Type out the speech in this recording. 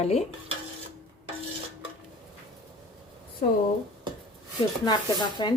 So చూస్తున్నారు కదా friends.